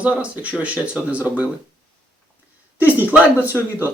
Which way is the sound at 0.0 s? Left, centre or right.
Centre.